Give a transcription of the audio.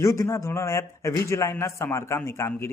યુદ્ધના ધોરણે વીજ લાઇનના સમારકામની કામગીરી.